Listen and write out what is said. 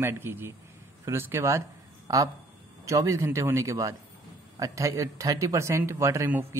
Add कीजिए। फिर उसके बाद आप 24 घंटे होने के बाद 30% वाटर रिमूव।